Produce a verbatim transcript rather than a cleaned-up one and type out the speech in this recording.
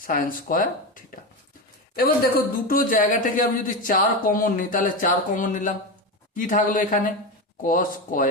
Sine square theta. এবার দেখো, দুটো জায়গা থেকে আমি যদি চার কমন নিই, তাহলে চার কমন নিলাম, কি থাকলো এখানে? Cos square.